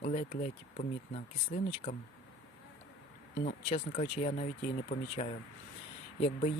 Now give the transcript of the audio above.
Ледь-ледь помітна кислиночка. Ну, чесно кажучи, я навіть її не помічаю. Якби.